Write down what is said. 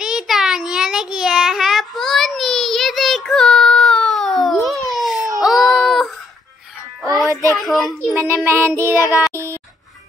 तानिया ने किया है पोनी, ये देखो। ओ देखो मैंने मेहंदी लगाई।